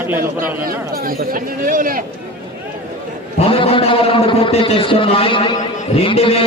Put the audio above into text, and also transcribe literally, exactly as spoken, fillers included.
పదకొండవ రౌండ్ పూర్తి చేసుకున్నాయి. రెండు వేల.